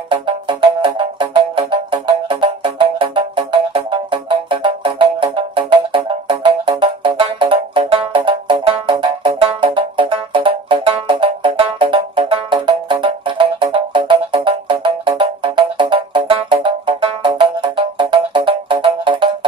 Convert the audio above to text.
(no speech)